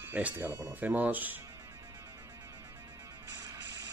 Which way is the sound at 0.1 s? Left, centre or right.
Right.